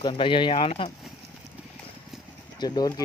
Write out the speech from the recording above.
กันไปยาวๆนะครับ จะโดนกี่